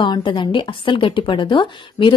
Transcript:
బాగుంటుందండి, అస్సలు గట్టి పడదు. మీరు.